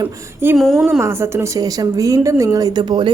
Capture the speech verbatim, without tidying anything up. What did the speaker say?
ഈ മൂന്ന് മാസത്തിനു ശേഷം വീണ്ടും നിങ്ങൾ ഇതുപോലെ.